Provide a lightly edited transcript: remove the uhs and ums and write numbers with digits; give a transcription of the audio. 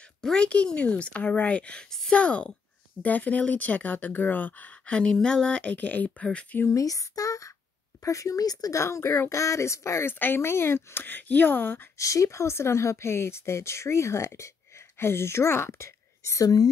Breaking news. All right. So definitely check out the girl, Honey Mella, aka Perfumista. Perfumista gone girl. God is first. Amen. Y'all, she posted on her page that Tree Hut has dropped some